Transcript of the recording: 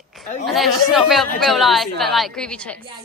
I know she's not real life, but like Groovy Chicks.